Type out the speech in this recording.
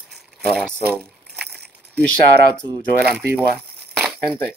So, huge shout out to Joel Antigua. Gente.